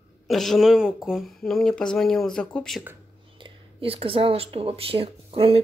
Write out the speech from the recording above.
Ржаную муку. Но мне позвонил закупщик и сказала, что вообще, кроме